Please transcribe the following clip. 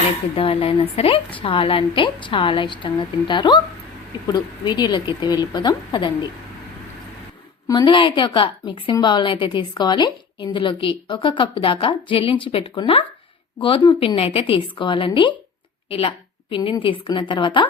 పెద్దవాళ్ళైనా సరే చాలా అంటే చాలా ఇష్టంగా తింటారు. ఇప్పుడు వీడియోలోకి అయితే వెళ్ళిపోదాం పదండి. ముందుగా అయితే ఒక మిక్సింగ్ బౌల్ని అయితే తీసుకోవాలి. ఇందులోకి ఒక కప్పు దాకా జల్లించి పెట్టుకున్న గోధుమ పిండి అయితే తీసుకోవాలండి. ఇలా పిండిని తీసుకున్న తర్వాత